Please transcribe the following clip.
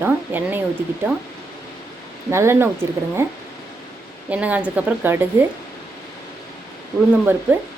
எண்ணெய் ஊற்றிக்கிட்டோம். நல்லெண்ணெய் ஊற்றிருக்குறேங்க. எண்ணெய் காய்ஞ்சதுக்கப்புறம் கடுகு, உளுந்தம்பருப்பு.